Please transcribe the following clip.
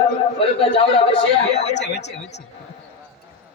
ભરતભાઈ ચાવડા કરશે. વચ્ચે વચ્ચે વચ્ચે.